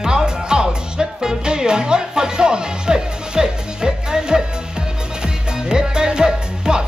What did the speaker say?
Out, out, Schritt, Vierteldrehung und von vorne. Schritt, Schritt, Hip and Hip. Hip and Hip. Quad.